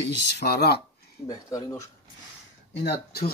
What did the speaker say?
Исфара. Беҳтарин ош. Ина.